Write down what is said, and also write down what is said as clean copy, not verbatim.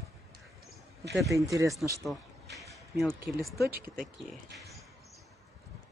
Вот это интересно, что мелкие листочки такие.